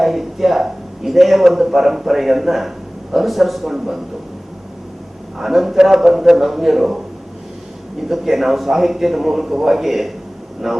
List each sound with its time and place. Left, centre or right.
0.0 s a man's voice: centre
5.4 s a man's voice: centre
8.0 s a man's voice: centre